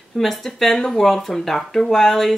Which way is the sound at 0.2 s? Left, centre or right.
Centre.